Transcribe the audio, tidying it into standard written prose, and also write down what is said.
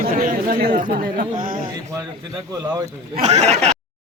తినకు లావు అవుతుంది.